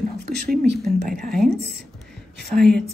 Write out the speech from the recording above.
Aufgeschrieben, ich bin bei der 1. Ich fahre jetzt.